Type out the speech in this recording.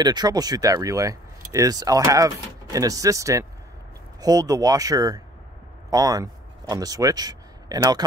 To troubleshoot that relay is I'll have an assistant hold the washer on the switch, and I'll come